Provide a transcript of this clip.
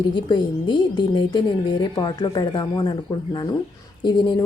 విరిగిపోయింది. దీన్ని అయితే నేను వేరే పాట్లో పెడదాము అని అనుకుంటున్నాను. ఇది నేను.